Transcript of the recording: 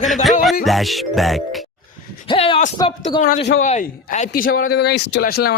এখানে দাঁড়াও আমি। Flashback. হ্যাঁ আস্তব, তো কেমন আছো সবাই? কি সবাই আছে? তো গাইস, চলে আসলাম।